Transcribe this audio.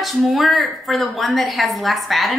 Much more for the one that has less fat in